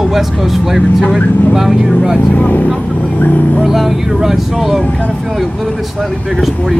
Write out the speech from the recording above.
West Coast flavor to it, allowing you to ride two comfortably or allowing you to ride solo, kind of feeling a little bit slightly bigger, sporty.